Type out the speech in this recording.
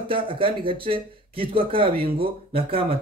Akandi gace kitwa Kabingo na Kamata.